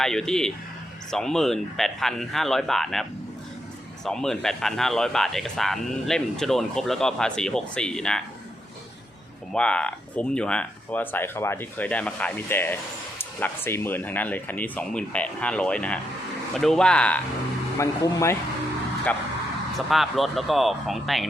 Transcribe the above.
อยู่ที่ 28,500 บาทนะครับ 28,500 บาท เอกสารเล่มจะโดนครบแล้วก็ภาษี 64 นะ ผมว่าคุ้มอยู่ฮะ เพราะว่าสายคาวาที่เคยได้มาขายมีแต่หลัก 40,000ทั้งนั้นเลย คันนี้ 28,500 นะฮะ มาดูว่ามันคุ้มไหมกับสภาพรถแล้วก็ของแต่ง